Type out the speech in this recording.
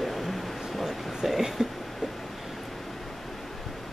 That's all I can say.